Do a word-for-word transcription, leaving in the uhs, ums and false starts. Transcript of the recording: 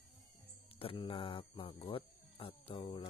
Ternak maggot atau.